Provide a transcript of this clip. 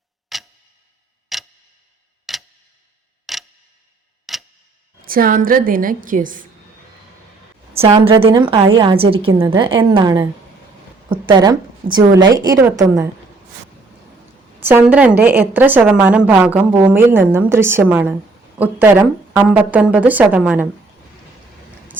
ചാന്ദ്രദിന quiz. ചാന്ദ്രദിനം ആയി ആചരിക്കുന്നത് എന്നാണ്? ഉത്തരം ജൂലൈ 21. ചന്ദ്രന്റെ എത്ര ശതമാനം ഭാഗം ഭൂമിയിൽ നിന്നും ദൃശ്യമാണ്? ഉത്തരം 59%.